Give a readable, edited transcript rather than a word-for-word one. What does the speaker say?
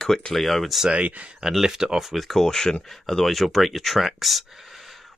quickly, I would say, and lift it off with caution, otherwise you'll break your tracks.